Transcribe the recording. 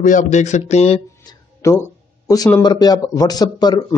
भी आप देख सकते हैं। तो उस नंबर पे आप व्हाट्सएप पर।